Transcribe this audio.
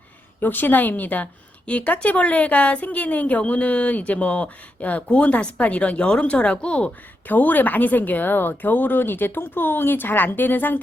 역시나입니다. 이 깍지벌레가 생기는 경우는 이제 뭐 고온 다습한 이런 여름철하고 겨울에 많이 생겨요. 겨울은 이제 통풍이 잘 안 되는 상태.